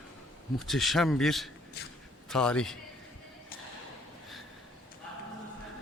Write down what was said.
Muhteşem bir tarih.